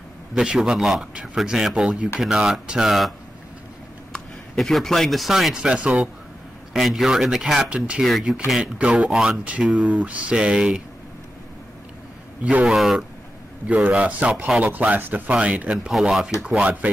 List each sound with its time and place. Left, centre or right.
0.3 s speech: centre
4.1 s speech: centre
6.7 s speech: centre
8.0 s speech: centre
9.4 s speech: centre
12.6 s speech: centre
13.8 s speech: centre
15.9 s speech: centre
16.4 s speech: centre